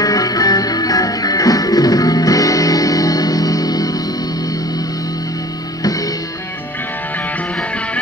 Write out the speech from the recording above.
(no speech)